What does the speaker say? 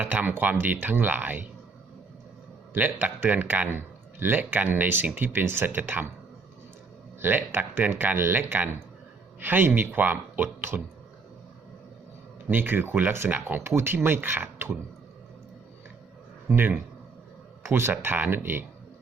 ระทำความดีทั้งหลาย และตักเตือนกันและกันในสิ่งที่เป็นสัจธรรม และตักเตือนกันและกันให้มีความอดทน นี่คือคุณลักษณะของผู้ที่ไม่ขาดทุน 1. ผู้ศรัทธานั่นเอง